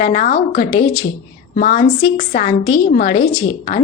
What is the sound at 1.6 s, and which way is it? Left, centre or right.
A woman's voice, left.